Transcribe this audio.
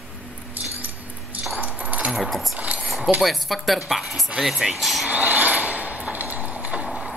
Ah, uitați. Bă, băieți, fac third party, să vedeți aici.